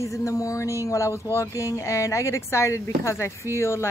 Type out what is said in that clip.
In the morning while I was walking, and I get excited because I feel